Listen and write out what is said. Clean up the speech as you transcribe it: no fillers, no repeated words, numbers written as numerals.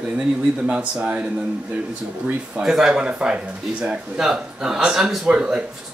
And then you lead them outside, and then there is a brief fight. Because I want to fight him. Exactly. No, Yes. I'm just worried, like,